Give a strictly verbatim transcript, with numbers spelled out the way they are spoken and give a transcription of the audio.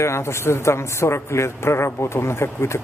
На то, что ты там сорок лет проработал на какую-то.